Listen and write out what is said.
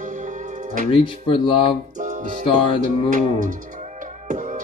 I reach for love, the star, the moon.